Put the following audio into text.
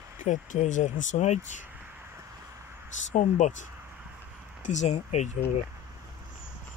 2021, szombat, 11 óra.